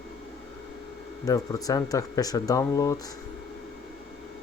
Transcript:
Де в процентах пише download.